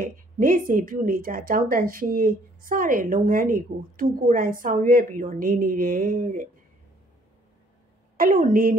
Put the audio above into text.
နေ့စဉ်ပြုနေကြကျောင်းသန့်ရှင်းရေးစတဲ့လုပ်ငန်းတွေကိုသူကိုယ်တိုင်ဆောင်ရွက်ပြီးတော့နေနေတယ်တဲ့။အဲ့လိုနေ။